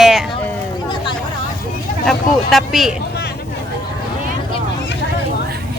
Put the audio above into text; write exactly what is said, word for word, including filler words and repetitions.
ตะปุตะปิ